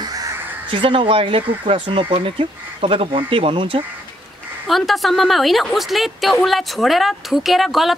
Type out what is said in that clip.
सिर्जना वाग्लेको कुरा सुन्नुपर्ने थियो, तपाईँको त्यही भन्नुहुन्छ? अन्तसम्ममा होइन, उसले त्यो उसलाई छोडेर थुकेर गलत।